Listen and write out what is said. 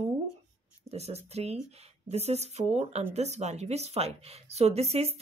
2, this is 3, this is 4, and this value is 5. So this is